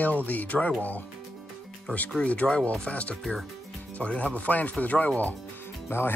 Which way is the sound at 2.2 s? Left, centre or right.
Left.